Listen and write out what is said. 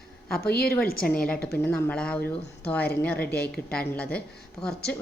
അപ്പോൾ ഈ ഒരു വെളിച്ചെണ്ണയിലായിട്ട് പിന്നെ നമ്മൾ ആ ഒരു തോരന് റെഡിയായി കിട്ടാനുള്ളത്. അപ്പോൾ കുറച്ച്.